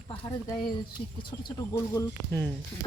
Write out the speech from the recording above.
পাহাড়ের গায়ে ছোট ছোট গোল গোল।